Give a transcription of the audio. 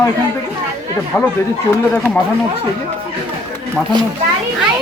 এখান থেকে এটা ভালো তো, এই যে চললে দেখো মাথা নড়ছে, এই যে মাথা নড়ছে।